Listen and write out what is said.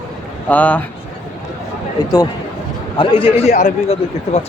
এই তো, আর এই যে আরবি দেখতে পাচ্ছেন।